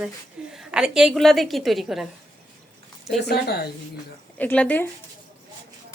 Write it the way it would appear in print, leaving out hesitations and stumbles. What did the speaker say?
আর এইগুলা দিয়ে কি তৈরি করেন? এগুলা দিয়ে?